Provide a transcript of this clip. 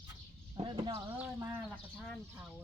มาเลยพี่น้องเอ้ยมารับประทานข้าว